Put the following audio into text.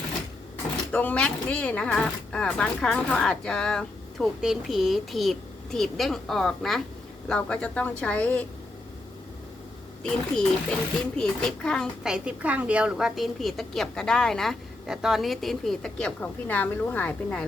ตรงแม็กนี่นะคะบางครั้งเขาอาจจะถูกตีนผีถีบเด้งออกนะ เราก็จะต้องใช้ ตีนผีเป็นตีนผีซิปข้างใส่ซิปข้างเดียวหรือว่าตีนผีตะเกียบก็ได้นะ แต่ตอนนี้ตีนผีตะเกียบของพี่นาไม่รู้หายไปไหน